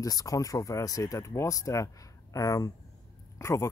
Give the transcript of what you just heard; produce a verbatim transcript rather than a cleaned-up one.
This controversy that was the um, provocation.